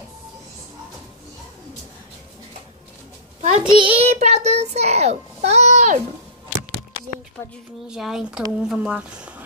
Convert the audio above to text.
Pode ir, produção! Pode! Gente, pode vir já, então vamos lá.